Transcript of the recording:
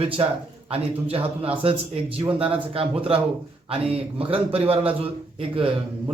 शुभेच्छा आणि तुमच्या हातून असंच एक जीवनदानाचं काम होत राहो आणि मकरंद परिवाराला जो एक.